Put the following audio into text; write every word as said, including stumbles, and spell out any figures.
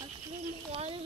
Mushroom.